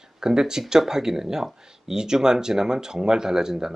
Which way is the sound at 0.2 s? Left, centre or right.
Centre.